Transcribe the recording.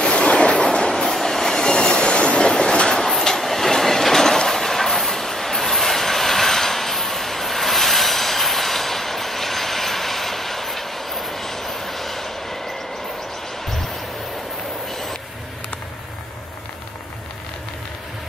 (no speech)